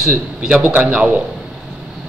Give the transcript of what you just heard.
是比较不干扰我。